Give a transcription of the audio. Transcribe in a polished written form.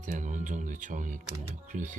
대한 어느 정도의 저항이 있거든요. 그래서.